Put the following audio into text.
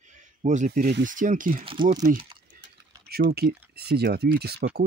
Возле передней стенки плотной пчелки сидят. Видите, спокойно.